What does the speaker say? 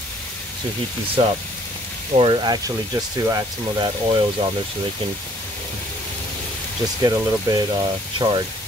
To heat these up, or actually just to add some of that oils on there so they can just get a little bit charred.